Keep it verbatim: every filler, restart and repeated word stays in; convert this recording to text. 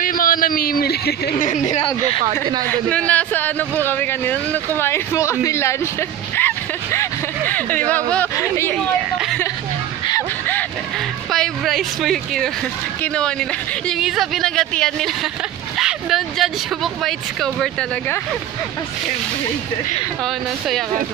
Yung mga namimili. Tinago pa. Tinago nila. Nung nasa ano po kami kanina, nung kumain po kami lunch. Di ba po? Ay- Five rice po yung kinuha, kinuha nila. Yung isa pinaghatian nila. Don't judge a book by its cover talaga. Oo, oh, nasaya ka.